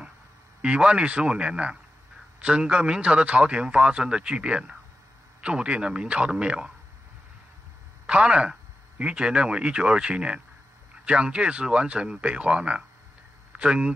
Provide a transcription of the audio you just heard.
以万历15年呢，整个明朝的朝廷发生的巨变，注定了明朝的灭亡。他呢，余杰认为，1927年蒋介石完成北伐呢，整。